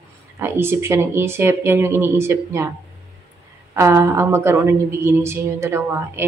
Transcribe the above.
Isip siya ng isip, yan yung iniisip niya. Ang magkaroon ng new beginning sa inyong dalawa.